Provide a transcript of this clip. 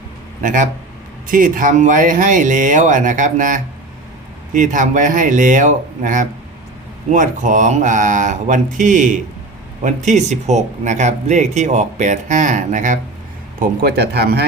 นะครับ ที่ทำไว้ให้แล้วนะครับนะ ที่ทำไว้ให้แล้วนะครับ งวดของ วันที่ 16 นะครับ เลขที่ออก 85 นะครับ ผมก็จะทำให้